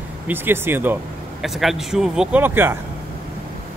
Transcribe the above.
Me esquecendo, ó. Essa calha de chuva eu vou colocar.